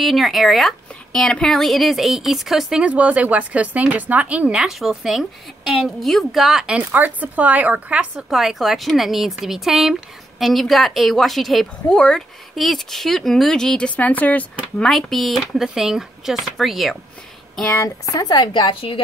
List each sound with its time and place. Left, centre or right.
0.0 s a woman's voice: centre
2.8 s speech: centre
4.6 s a woman's voice: centre
6.8 s speech: right
8.3 s a woman's voice: centre; by 14.4 s left
14.8 s a woman's voice: centre
17.8 s a woman's voice: left